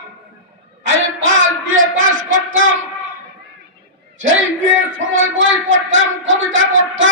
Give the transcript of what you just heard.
আমি pass, BA pass করতাম, সেই বিয়ের সময় বই পড়তাম, কবিতা পড়তাম।